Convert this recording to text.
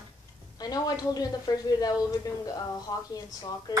I know I told you in the first video that we were doing hockey and soccer.